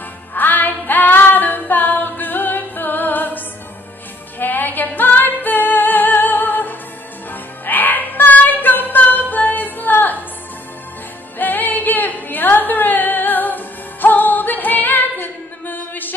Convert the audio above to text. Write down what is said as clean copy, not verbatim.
I'm mad about good books, can't get my fill. And Michael Bublé's looks, they give me a thrill. Holding hands in the movie show.